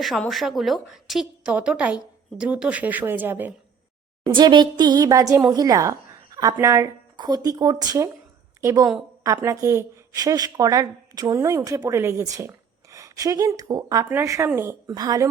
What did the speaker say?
সমস্যাগুলো ঠিক ততটাই দ্রুত শেষ হয়ে যাবে। যে ব্যক্তি বা যে মহিলা আপনার ক্ষতি করছে এবং আপনাকে শেষ করার জন্যই উঠে পড়ে লেগেছে, সে কিন্তু আপনার সামনে ভালো।